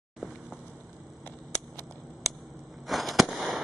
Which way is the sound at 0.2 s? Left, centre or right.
Centre.